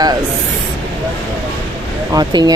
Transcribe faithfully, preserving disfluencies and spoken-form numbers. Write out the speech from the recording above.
Ó, tem